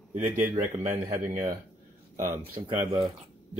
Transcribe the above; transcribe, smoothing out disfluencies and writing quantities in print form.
They did recommend having a some kind of a